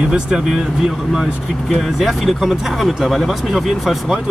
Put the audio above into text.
Ihr wisst ja, wie auch immer, ich kriege sehr viele Kommentare mittlerweile, was mich auf jeden Fall freut.